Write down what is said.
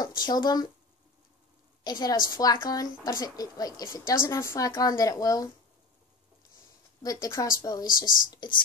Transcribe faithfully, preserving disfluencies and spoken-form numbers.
Kill them if it has flak on, but if it, it like if it doesn't have flak on, then it will. But the crossbow is just, it's